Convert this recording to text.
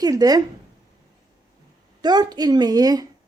Şekilde 4 ilmeği.